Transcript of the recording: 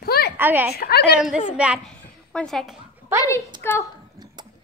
Okay, this is bad. One sec. Buddy, go.